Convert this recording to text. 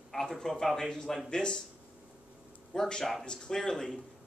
Author profile pages like this workshop is clearly